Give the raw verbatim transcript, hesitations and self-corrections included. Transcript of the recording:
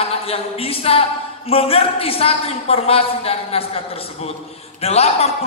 Anak yang bisa mengerti satu informasi dari naskah tersebut. delapan puluh.